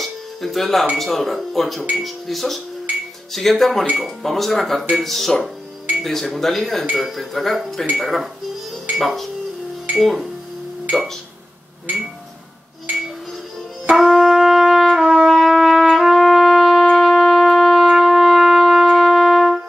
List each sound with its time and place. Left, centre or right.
0.0 s music: centre
0.9 s speech: centre
13.8 s brass instrument: centre
16.9 s shofar: centre